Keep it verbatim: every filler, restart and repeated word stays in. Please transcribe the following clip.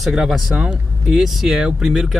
Essa gravação, esse é o primeiro que